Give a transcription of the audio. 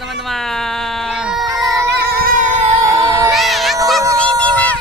Teman-teman.